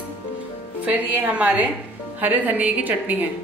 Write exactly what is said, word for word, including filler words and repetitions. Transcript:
फिर ये हमारे हरे धनिए की चटनी है।